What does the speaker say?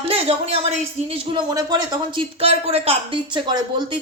যখনই আমার এই জিনিসগুলো মনে পড়ে তখন চিৎকার করে কাঁদতে ইচ্ছে করে, বলতে।